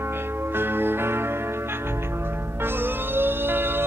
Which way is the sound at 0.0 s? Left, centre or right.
Right.